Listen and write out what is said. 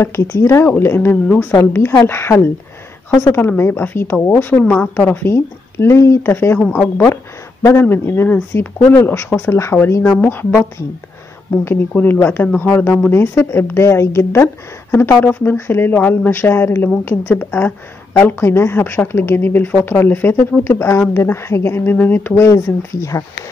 كتيرة ولأن نوصل بيها الحل، خاصة لما يبقى في تواصل مع الطرفين لتفاهم أكبر، بدل من إننا نسيب كل الأشخاص اللي حوالينا محبطين. ممكن يكون الوقت النهاردة مناسب إبداعي جدا، هنتعرف من خلاله على المشاعر اللي ممكن تبقى ألقيناها بشكل جانبي الفترة اللي فاتت، وتبقى عندنا حاجة إننا نتوازن فيها.